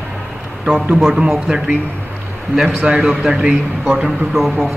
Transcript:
Top to bottom of the tree, left side of the tree, bottom to top of